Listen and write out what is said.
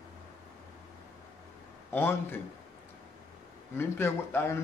Ontem me perguntaram.